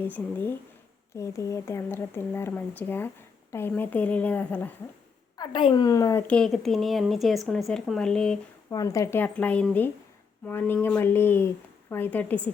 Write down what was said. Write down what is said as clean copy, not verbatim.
చేసింది. కేక్ అయితే అందరూ తిన్నారు మంచిగా. టైమే తెలియలేదు అసలు. ఆ టైం కేక్ తిని అన్నీ చేసుకునేసరికి మళ్ళీ 1:30 అట్లా అయింది. మార్నింగ్ మళ్ళీ 5:30.